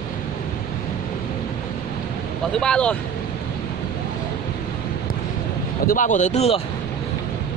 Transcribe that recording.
Quả thứ ba rồi. Quả thứ ba, quả thứ tư rồi.